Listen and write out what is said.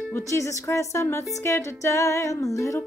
Well, Jesus Christ, I'm not scared to die. I'm a little